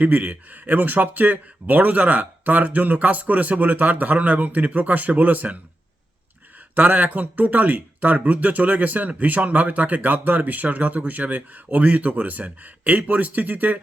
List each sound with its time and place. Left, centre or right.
0.0 s speech: right
6.7 s speech: right